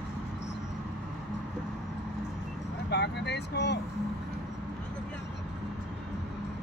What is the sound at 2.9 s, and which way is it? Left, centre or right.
Speech, left.